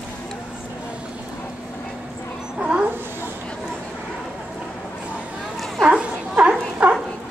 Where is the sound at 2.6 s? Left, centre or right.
Right.